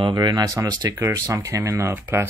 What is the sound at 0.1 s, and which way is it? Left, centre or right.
Speech, right.